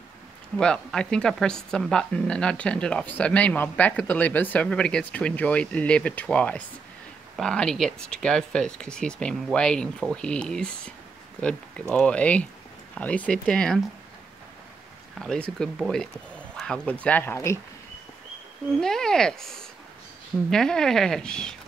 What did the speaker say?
Well, I think I pressed some button and I turned it off. So meanwhile, back at the liver, so everybody gets to enjoy liver twice. Barney gets to go first because he's been waiting for his. Good boy. Harley, sit down. Harley's a good boy. Oh, how good's that, Harley? Yes. Yes.